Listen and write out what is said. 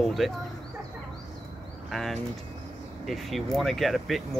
Hold it, and if you want to get a bit more